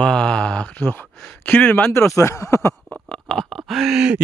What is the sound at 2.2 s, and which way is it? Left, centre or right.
Speech, left.